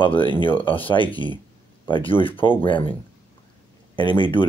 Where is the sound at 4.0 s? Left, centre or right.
Centre.